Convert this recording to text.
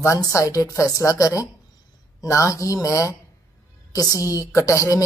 One sided फैसला करें, ना ही मैं किसी कटहरे में।